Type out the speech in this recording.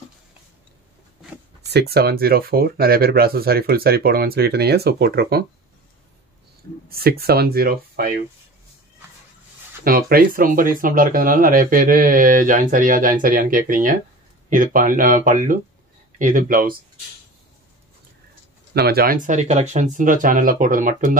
6704. நிறைய பேர் brasso sorry full sorry போடுங்கன்னு சொல்லிட்டு இருந்தீங்க. ஸோ போட்டிருக்கோம். 6705. நம்ம ப்ரைஸ் ரொம்ப ரீசனபிளாக இருக்கிறதுனால நிறைய பேர் ஜாயின் சாரியா ஜாயின் சாரியான்னு கேட்குறீங்க. இது பல்லு, இது ப்ளவுஸ். நம்ம ஜாயின் சாரி கலெக்ஷன்ஸ்ன்ற சேனலில் போடுறது மட்டும்தான்.